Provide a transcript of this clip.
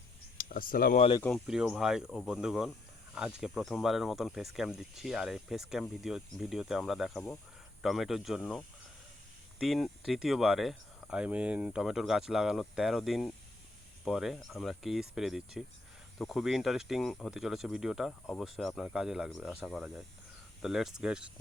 আসসালামু আলাইকুম প্রিয় ভাই ও বন্ধুগণ, আজকে প্রথমবারের মতন ফেস ক্যাম্প দিচ্ছি। আর এই ফেস ক্যাম্প ভিডিওতে আমরা দেখাবো টমেটোর জন্য তৃতীয়বারে, I mean টমেটোর গাছ লাগানো 13 দিন পরে আমরা কী স্প্রে দিচ্ছি। তো খুবই ইন্টারেস্টিং হতে চলেছে ভিডিওটা, অবশ্যই আপনার কাজে লাগবে আশা করা যায়। তো let's get.